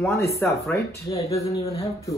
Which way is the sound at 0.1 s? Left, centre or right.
Centre.